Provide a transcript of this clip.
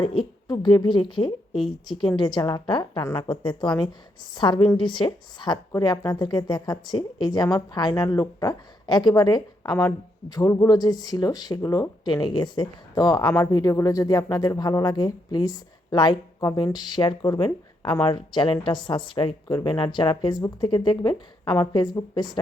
একটু গ্রেভি রেখে এই চিকেন রেজালাটা রান্না করতে। তো আমি সার্ভিং ডিশে সার্ভ করে আপনাদেরকে দেখাচ্ছি। এই যে আমার ফাইনাল লুকটা, একেবারে আমার ঝোলগুলো যে ছিল সেগুলো টেনে গেছে। তো আমার ভিডিওগুলো যদি আপনাদের ভালো লাগে please like, comment, share করবেন, আমার চ্যানেলটা সাবস্ক্রাইব করবেন। আর যারা ফেসবুক থেকে দেখবেন আমার ফেসবুক পেজটা।